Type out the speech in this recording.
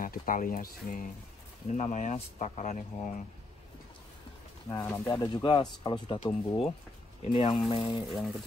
Di talinya di sini. Ini namanya Takara Nihon. Nah, nanti ada juga kalau sudah tumbuh, ini yang